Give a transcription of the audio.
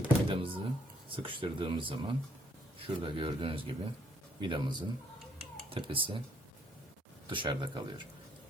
Vidamızı sıkıştırdığımız zaman şurada gördüğünüz gibi vidamızın tepesi dışarıda kalıyor.